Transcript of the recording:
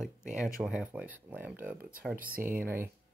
Like the actual Half-Life Lambda, but it's hard to see, and I